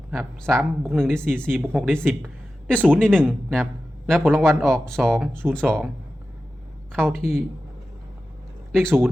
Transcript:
นะครับ3บวก1ได้4 4บวก6ได้10ได้0ได้1นะครับ และผลรางวัลออก 202 เข้าที่ เลข0